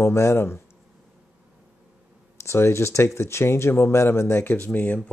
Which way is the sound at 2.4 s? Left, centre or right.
Left.